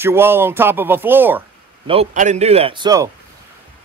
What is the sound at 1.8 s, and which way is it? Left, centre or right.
A man's voice, right.